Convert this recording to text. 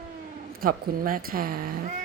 ขอบคุณมากค่ะ